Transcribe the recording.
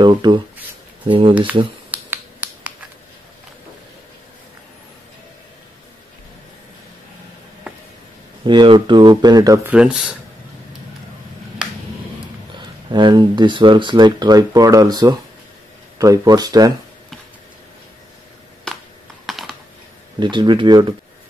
How to remove this one. We have to open it up, friends, and this works like tripod also, tripod stand. Little bit we have to.